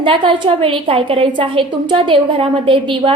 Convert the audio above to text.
संध्याकाळच्या वेळी काय करायचं आहे, तुमच्या देवघरामध्ये दिवा